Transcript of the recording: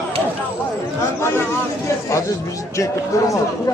Aziz bizi çekip durma.